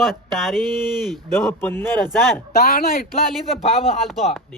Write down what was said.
તારી 10-15 હજાર. તાણા એટલા લીધે ભાવ હાલતો.